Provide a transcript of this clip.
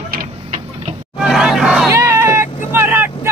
एक Maratha.